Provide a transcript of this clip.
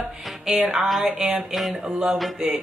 And I am in love with it.